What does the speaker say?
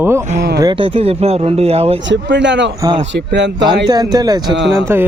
Rate అయితే చెప్పిన 2.50. చెప్పిండాను, చెప్పినంత. అంతే అంతేలే, చెప్పినంత.